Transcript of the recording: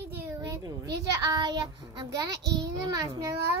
You doing? Future Aria. I'm gonna eat the marshmallow.